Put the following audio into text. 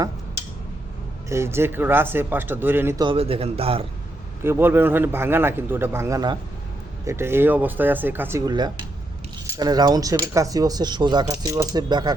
এই যে আছে পাঁচটা ধরে নিতে হবে। দেখেন ধার, কেউ বলবেন ওখানে ভাঙা না, কিন্তু ওটা ভাঙা না, এটা এই অবস্থায় আছে কাঁচিগুলা। এখানে রাউন্ড শেপের কাঁচিও আছে, সোজা কাঁচিও আছে, বেঁকা।